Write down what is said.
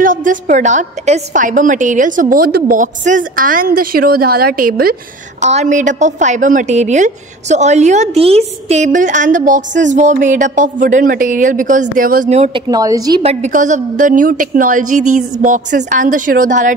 Of this product is fiber material. So both the boxes and the Shirodhara table are made up of fiber material. So earlier these table and the boxes were made up of wooden material because there was no technology, but because of the new technology, these boxes and the Shirodhara